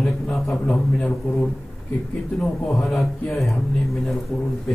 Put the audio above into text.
अहलकना क़ब्लहुम मिनल क़ुरून, कि कितनों को हलाक किया है हमने मिनल क़ुरून।